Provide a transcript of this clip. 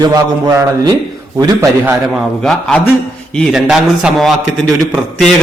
ആകുമ്പോഴാണ് അതിന് ഒരു പരിഹാരമാവുക. അത് ഈ രണ്ടാം കൃതി സമവാക്യത്തിന്റെ ഒരു പ്രത്യേകത.